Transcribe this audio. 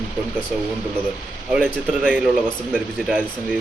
പൊൻകസവ് കൊണ്ടുള്ളത്. അവളെ ചിത്രരേഖയിലുള്ള വസ്ത്രം ധരിപ്പിച്ച് രാജസന്നിധിയിൽ.